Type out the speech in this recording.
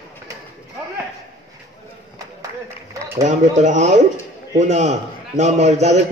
राम्रो तर आउट। पुनः नम्बर।